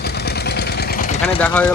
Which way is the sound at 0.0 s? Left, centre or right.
Left.